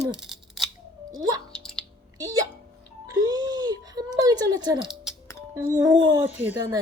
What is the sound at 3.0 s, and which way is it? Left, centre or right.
Speech, centre.